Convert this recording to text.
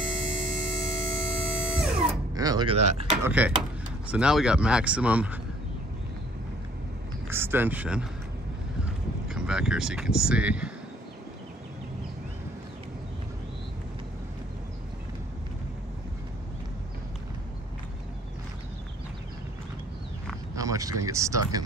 Yeah, look at that. Okay, so now we got maximum extension. Come back here so you can see. How much is going to get stuck in